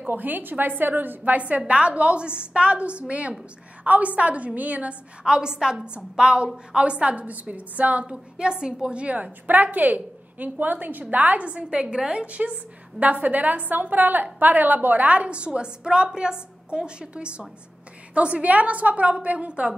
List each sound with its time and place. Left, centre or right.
0.0 s a woman's voice: right
5.2 s a woman's voice: right
8.0 s a woman's voice: right
11.4 s a woman's voice: right